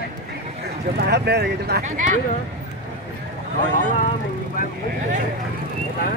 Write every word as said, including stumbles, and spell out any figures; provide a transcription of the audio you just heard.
Chúng ta hết bê rồi chúng ta.